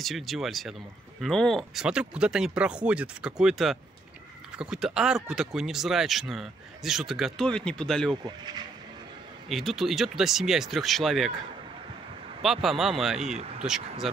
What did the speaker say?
Эти люди девались, я думал. Но смотрю, куда-то они проходят в какую-то арку такую невзрачную. Здесь что-то готовят неподалеку. И идет туда семья из трех человек. Папа, мама и дочка за.